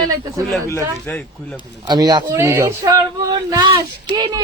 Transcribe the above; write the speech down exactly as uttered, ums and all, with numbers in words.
খুইলা খুইলা দি যাই, খুইলা খুইলা। আমি আছি, তুমি ওরে যাও। সর্বনাশ, কে নিয়ে।